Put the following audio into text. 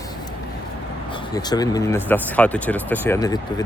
Якщо він мені не здасть хату через те, що я не відповідаю.